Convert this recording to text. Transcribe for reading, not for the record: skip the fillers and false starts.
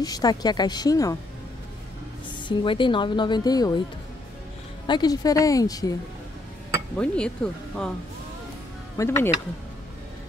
Está aqui a caixinha, ó. R$ 59,98. Ai, que diferente. Bonito, ó. Muito bonito.